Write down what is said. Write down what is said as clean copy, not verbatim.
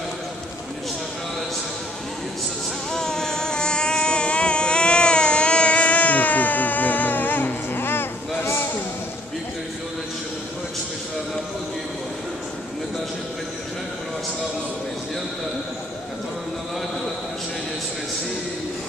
Уничтожалось единство церковное. Слава Богу, власть Виктора Федоровича Януковича пришла на многие годы. Мы должны поддержать православного президента, который наладил отношения с Россией.